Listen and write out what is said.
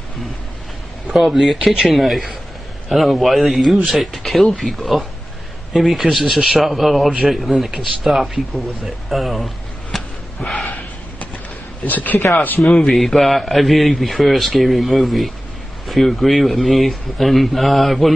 Probably a kitchen knife. I don't know why they use it to kill people. Maybe because it's a sharp object and then they can stab people with it. I don't know. It's a kick-ass movie, but I really prefer a scary movie. If you agree with me, then 1